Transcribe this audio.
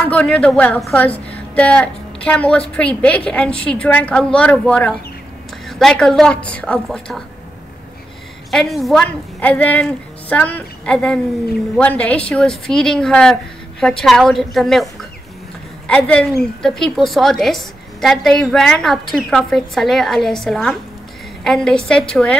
Go near the well because the camel was pretty big and she drank a lot of water, like a lot of water. And then one day she was feeding her child the milk. And then the people saw this, that they ran up to Prophet Saleh alayhi salam, and they said to him,